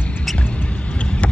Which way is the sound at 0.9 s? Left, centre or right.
Left.